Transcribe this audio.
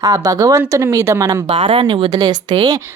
ఆ భగవంతుని మీద మనం భారాన్ని వదిలేస్తే.